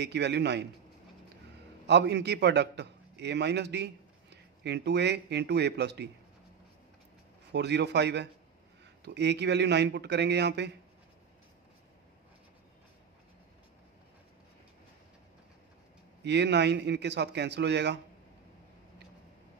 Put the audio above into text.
की वैल्यू 9। अब इनकी product a minus d into a into a plus d 405 है, तो ए की वैल्यू 9 पुट करेंगे यहाँ पे, ये 9 इनके साथ कैंसिल हो जाएगा।